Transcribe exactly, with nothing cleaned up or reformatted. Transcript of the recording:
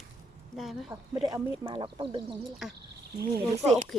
ได้ไหม ไม่ได้เอามีดมาเราก็ต้องดึงอย่างนี้แหละ นี่ดูสิ ก็โอเค